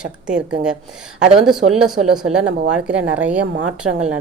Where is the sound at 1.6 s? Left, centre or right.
Right.